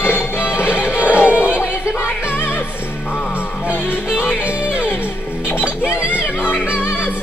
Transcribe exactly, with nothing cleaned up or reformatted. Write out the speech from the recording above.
Always in my best. Give it my best.